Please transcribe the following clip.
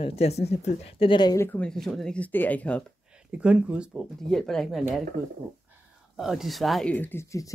Det er sådan, den der reelle kommunikation, den eksisterer ikke heroppe. Det er kun kodesprog, men de hjælper dig ikke med at lære det kodesprog. Og de svarer jo, de.